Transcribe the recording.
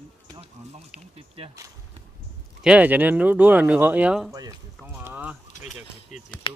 Thế cho nên đu là nửa ấy.